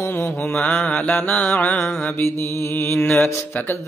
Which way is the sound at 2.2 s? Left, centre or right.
Left.